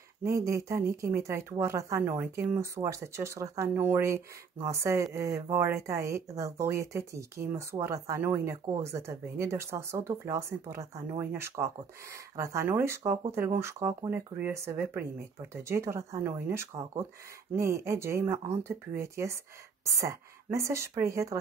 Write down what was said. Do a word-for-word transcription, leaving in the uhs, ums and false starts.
Ne deri tani kemi trajtuar rrethanorin, kemi mësuar se ç'është rrethanori, nga se varet ai dhe llojet e tij. Kemi mësuar rrethanorin e kohës dhe të vendit, ndërsa sot do flasim për rrethanorin e shkakut. Rrethanori i shkakut tregon shkakun e kryerjes së veprimit. Për të gjetur rrethanorin e shkakut, ne e gjejmë me anë të pyetjes pse. Me se shprehet.